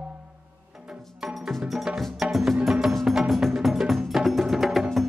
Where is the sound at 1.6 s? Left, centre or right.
Centre.